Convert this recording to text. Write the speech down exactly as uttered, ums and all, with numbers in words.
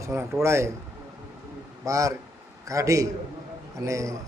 ટોળાએ બહાર કાઢી અને.